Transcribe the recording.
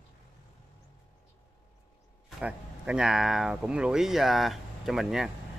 Rồi, cả nhà cũng lưu ý cho mình nha.